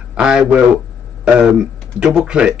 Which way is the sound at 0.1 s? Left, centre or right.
Centre.